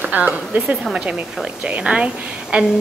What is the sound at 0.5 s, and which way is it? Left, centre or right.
Speech, right.